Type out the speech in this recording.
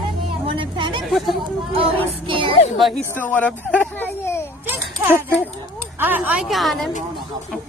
Want to pet him? Oh, he's scared. But he still want to pet. Just pet him. I got him.